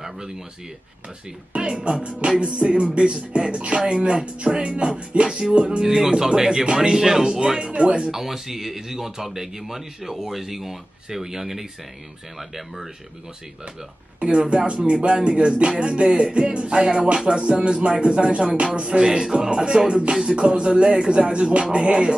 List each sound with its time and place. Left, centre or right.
1.5 s music: right
5.8 s speech: centre
6.6 s music: centre
8.1 s speech: centre
14.2 s music: right
19.7 s speech: centre
20.1 s music: centre